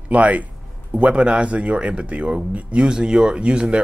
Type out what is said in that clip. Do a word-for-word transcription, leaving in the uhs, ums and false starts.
Like weaponizing your empathy or using your using their